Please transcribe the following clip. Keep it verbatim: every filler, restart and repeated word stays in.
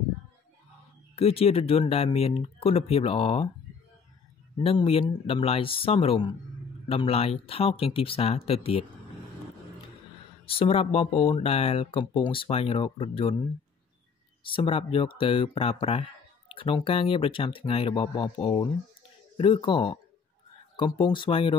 គឺជារថយន្តដែលមានគុណភាពល្អ និងមានតម្លៃសមរម្យ តម្លៃថោកជាងទីផ្សារទៅទៀត។ សម្រាប់បងប្អូនដែលកំពុងស្វែងរករថយន្តសម្រាប់យកទៅប្រើប្រាស់ក្នុងការងារប្រចាំថ្ងៃរបស់បងប្អូន ឬក៏កំពុងស្វែងរក